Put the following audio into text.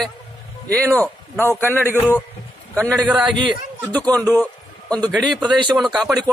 ಏನು ನಾವು ಕನ್ನಡಿಗರಾಗಿ ಇದ್ದುಕೊಂಡು ಒಂದು ಗಡಿ ಪ್ರದೇಶವನ್ನು ಕಾಪಾಡಿಕೊಳ್ಳ.